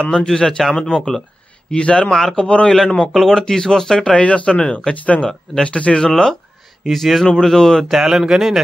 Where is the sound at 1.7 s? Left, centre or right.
Left.